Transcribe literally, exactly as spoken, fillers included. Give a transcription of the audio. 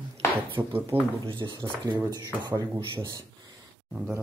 Под теплый пол буду здесь расклеивать еще фольгу сейчас. Надо.